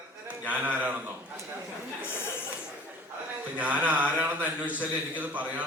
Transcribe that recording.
ഞാൻ ആരാണെന്നോ? അപ്പൊ ഞാൻ ആരാണെന്ന് അന്വേഷിച്ചാൽ എനിക്കത് പറയാൻ.